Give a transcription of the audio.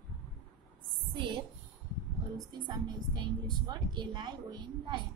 शेर, और उसके सामने उसका English word LION lion.